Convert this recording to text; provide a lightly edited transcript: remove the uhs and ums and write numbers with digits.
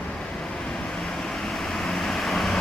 (no speech)